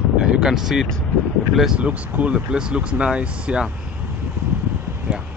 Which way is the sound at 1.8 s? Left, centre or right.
Right.